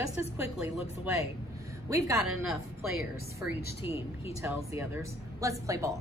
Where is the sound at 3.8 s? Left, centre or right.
Left.